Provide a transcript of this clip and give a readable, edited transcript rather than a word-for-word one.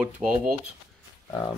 12 volts.